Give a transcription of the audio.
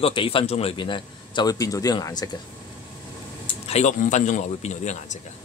嗰幾分鐘裏邊咧，就會變做呢個顏色嘅。喺嗰5分鐘內會變做呢個顏色嘅。